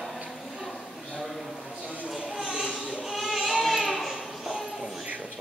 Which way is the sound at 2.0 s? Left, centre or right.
Centre.